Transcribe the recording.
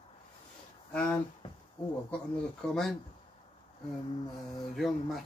And oh, I've got another comment from Young.